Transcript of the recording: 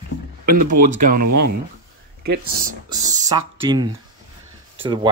When the board's going along, gets sucked in to the